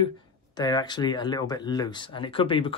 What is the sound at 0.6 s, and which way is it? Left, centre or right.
Speech, centre.